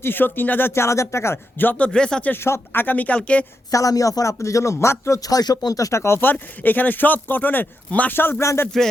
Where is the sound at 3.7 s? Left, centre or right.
Left.